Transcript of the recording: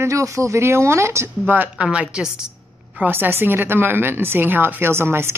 Gonna do a full video on it, but I'm like just processing it at the moment and seeing how it feels on my skin.